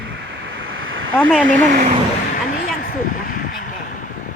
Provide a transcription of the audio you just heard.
อ๋อทำไมอันนี้มัน อันนี้ยังสุกนะแดง